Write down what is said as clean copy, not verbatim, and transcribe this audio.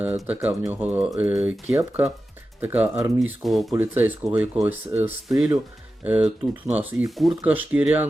Така в нього кепка, така армійського поліцейського якогось стилю. Тут у нас і куртка шкіряна.